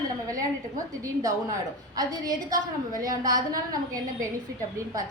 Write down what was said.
நம்ம விளையாண்டுட்டு இருக்கும்போது திடீர்னு டவுன் ஆகிடும். அது எதுக்காக நம்ம விளையாண்டோம், அதனால நமக்கு என்ன பெனிஃபிட் அப்படின்னு.